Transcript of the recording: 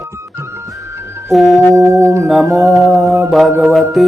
ॐ नमो भगवते।